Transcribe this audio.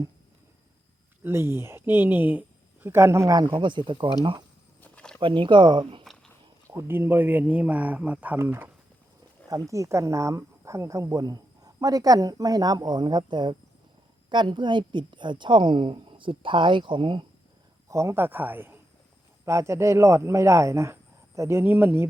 หลีนี่คือการทำงานของเกษตรกรเนาะ วันนี้ก็ ขุดดินบริเวณนี้มาทำที่กั้นน้ำข้างบน ไม่ได้กั้นไม่ให้น้ำออกนะครับ แต่ กั้นเพื่อให้ปิดช่องสุดท้าย ของตาข่าย ปลาจะได้ลอดไม่ได้นะ แต่เดี๋ยวนี้มันหนี